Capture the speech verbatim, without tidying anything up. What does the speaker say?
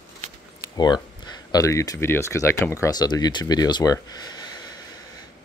Or other YouTube videos, 'cause I come across other YouTube videos where